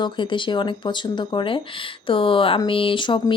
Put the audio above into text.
খেতে সে অনেক পছন্দ করে। তো আমি সব।